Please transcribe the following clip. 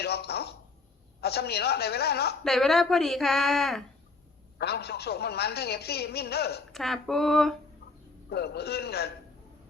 ดอกเอาซ้ำนี่เนาะได้เวลาเนาะ ได้เวลาพอดีค่ะ เอาโชคๆมันๆทั้ง FC มินเด้อ ค่ะปู่ เออมื้ออื่นก็